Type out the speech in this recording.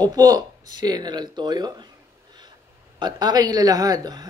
Ako po si General Toyo at aking ilalahad.